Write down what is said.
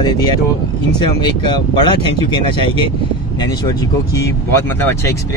दे दिया। तो इनसे हम एक बड़ा thank you कहना चाहेंगे ज्ञानेश्वर जी को कि बहुत मतलब अच्छा एक्सपीरियंस।